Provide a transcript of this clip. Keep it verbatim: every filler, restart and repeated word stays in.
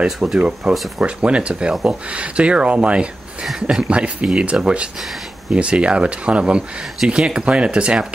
We'll do a post, of course, when it's available. So here are all my my feeds, of which you can see I have a ton of them. So you can't complain that this app